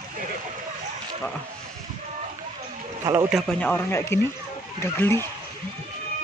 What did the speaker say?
Kalau udah banyak orang kayak gini, udah geli.